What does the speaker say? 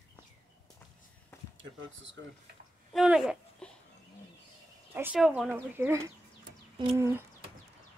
Okay, folks, let's go. No, not yet. I still have one over here.